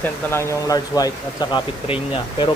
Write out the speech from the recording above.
Na lang yung large white at saka Pietrain niya. Pero